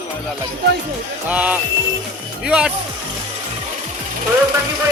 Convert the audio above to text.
Viewers.